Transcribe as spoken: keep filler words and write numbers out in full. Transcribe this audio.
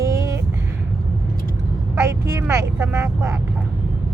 ไปที่ใหม่ซะมากกว่าค่ะ